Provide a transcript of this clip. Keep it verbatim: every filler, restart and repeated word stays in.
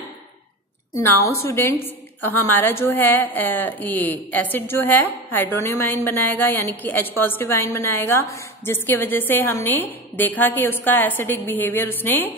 Now students, हमारा जो है ये एसिड जो है हाइड्रोनियम आयन बनाएगा, यानी कि H positive ion बनाएगा, जिसके वजह से हमने देखा कि उसका एसिडिक बिहेवियर उसने।